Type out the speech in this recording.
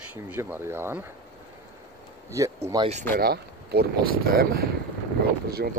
Tuším, že Marian je u Meissnera pod mostem, jo, protože on